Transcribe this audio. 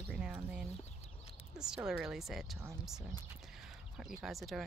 Every now and then. It's still a really sad time, so I hope you guys are doing.